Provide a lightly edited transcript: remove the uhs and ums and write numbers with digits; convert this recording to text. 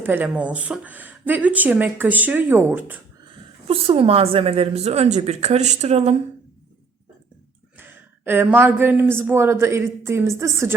Tepeleme olsun ve 3 yemek kaşığı yoğurt. Bu sıvı malzemelerimizi önce bir karıştıralım. Margarinimizi bu arada erittiğimizde sıcak.